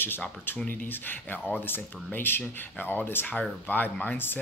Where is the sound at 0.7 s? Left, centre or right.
Left.